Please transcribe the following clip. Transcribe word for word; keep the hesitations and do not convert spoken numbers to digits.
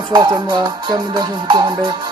Forte moi, comme dans je tombais.